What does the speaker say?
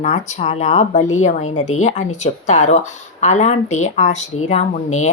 చాలా బలీయమైనది అని చెప్తారు. అలాంటి ఆ శ్రీరాముణ్ణి.